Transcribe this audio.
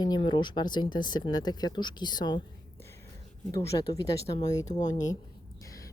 Róż, bardzo intensywne. Te kwiatuszki są duże, tu widać na mojej dłoni.